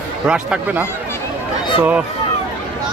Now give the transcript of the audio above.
রাশ থাকবে না। সো।